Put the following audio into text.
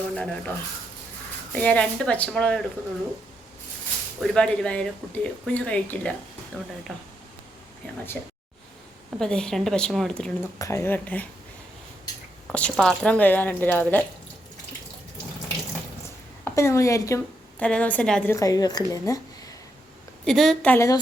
അതുകൊണ്ടാണ് കേട്ടോ. അപ്പം ഞാൻ 2 പച്ചമുളക് എടുക്കുന്നുള്ളൂ. ഒരുപാട് എരിവായാലും കുഞ്ഞ് കഴിക്കില്ല, അതുകൊണ്ടാണ് കേട്ടോ ഞാൻ കാണിച്ചത്. അപ്പോൾ അതെ, 2 പച്ചമുളക് എടുത്തിട്ടുണ്ടെന്ന് കഴുകട്ടെ. കുറച്ച് പാത്രം കഴുകാനുണ്ട് രാവിലെ. അപ്പം നിങ്ങൾ വിചാരിക്കും തലേദിവസം രാത്രി കഴുകി വെക്കില്ലെന്ന്. ഇത് തലേദിവസം.